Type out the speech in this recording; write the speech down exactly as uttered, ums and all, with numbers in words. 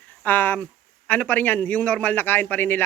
Um, ano pa rin yan, yung normal na kain pa rin nila.